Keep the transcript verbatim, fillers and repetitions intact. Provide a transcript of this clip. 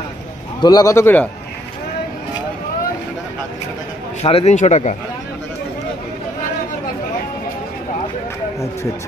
দোলনা কত করে? সাড়ে তিনশো টাকা। আচ্ছা আচ্ছা।